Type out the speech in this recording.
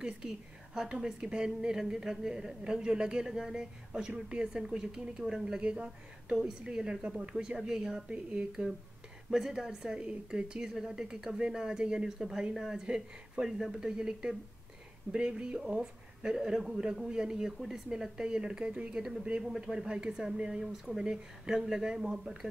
इसकी हाथों में इसकी बहन ने रंग रंग रंग जो लगे लगाना है और श्रुति हसन को यकीन है कि वो रंग लगेगा, तो इसलिए ये लड़का बहुत खुश है। अब ये यहाँ पे एक मज़ेदार सा एक चीज़ लगाते हैं कि कौवे ना आ जाए, यानी उसका भाई ना आ जाए फॉर एग्जांपल। तो ये लिखते हैं ब्रेवरी ऑफ रघु, रघु यानी ये खुद इसमें लगता है ये लड़का है, तो ये कहते हैं मैं ब्रेव हूँ, मैं तुम्हारे भाई के सामने आया हूँ, उसको मैंने रंग लगाया मोहब्बत का।